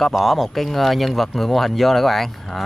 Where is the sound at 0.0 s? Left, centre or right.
Centre.